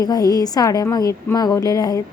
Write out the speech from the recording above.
काही साड्या मागवलेल्या आहेत.